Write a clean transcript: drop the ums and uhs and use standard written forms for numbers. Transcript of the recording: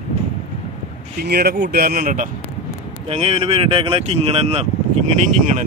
കിങ്ങിണിയുടെ കൂട്ടുകാരനുണ്ട് കേട്ടോ. ഞങ്ങൾ ഇവന് പേരിട്ടേക്കണ കിങ്ങണൻ എന്നാണ്. കിങ്ങിണിയും കിങ്ങണൻ.